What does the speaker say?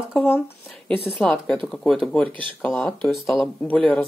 Если сладкое, то какой-то горький шоколад, то есть стало более.